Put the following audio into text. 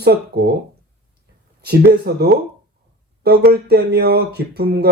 힘썼고 집에서도 떡을 떼며 기쁨과